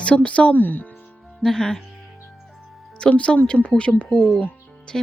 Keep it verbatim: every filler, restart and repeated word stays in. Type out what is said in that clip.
ส้มๆนะคะ ส้มๆ ชมพูชมพูใช่